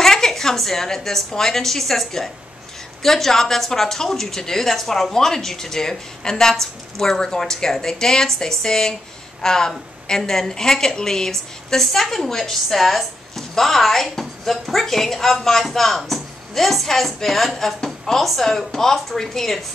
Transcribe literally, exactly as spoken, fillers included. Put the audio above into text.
Hecate comes in at this point and she says, good. Good job. That's what I told you to do. That's what I wanted you to do. And that's where we're going to go. They dance, they sing, um, and then Hecate leaves. The second witch says, by the pricking of my thumbs. This has been a also oft repeated.